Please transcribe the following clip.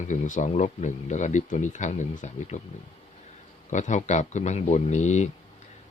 ถึง2ลบ1แล้วก็ diff ตัวนี้ครั้งหนึ่ง 3x ลบ1ก็เท่ากับขึ้นมาข้างบนนี้